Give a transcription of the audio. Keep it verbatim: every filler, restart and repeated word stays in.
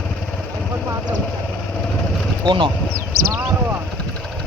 આઈફોનમાં આપણે ઊંચા. કોનો? મારો.